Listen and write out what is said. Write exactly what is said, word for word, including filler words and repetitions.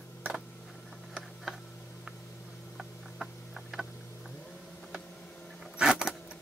(no speech)